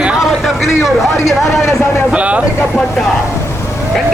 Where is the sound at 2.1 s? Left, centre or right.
Centre.